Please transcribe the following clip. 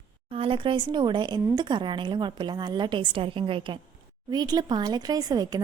പാലക് റൈസിന്റെ കൂടെ എന്ത് കറിയാണെങ്കിലും കുഴപ്പമില്ല, നല്ല ടേസ്റ്റ് ആയിരിക്കും കഴിക്കാൻ. വീട്ടിൽ പാലക് റൈസ് വെക്കുന്ന